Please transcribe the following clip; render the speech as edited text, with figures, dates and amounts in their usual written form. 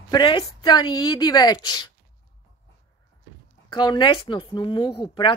Prestani, idi već! Kao nesnosnu muhu.